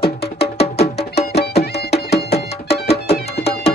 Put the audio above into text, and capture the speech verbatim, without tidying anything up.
(no speech)